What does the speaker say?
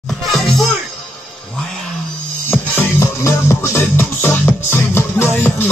Кайфуй! Сегодня будет туса, сегодня я.